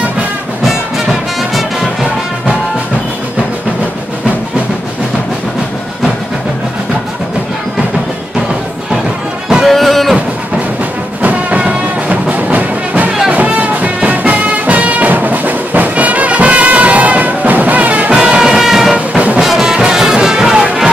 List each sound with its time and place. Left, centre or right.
9.7 s cattle: centre
11.2 s music: right
18.1 s music: centre
18.6 s vehicle: centre
19.1 s music: right
19.4 s music: centre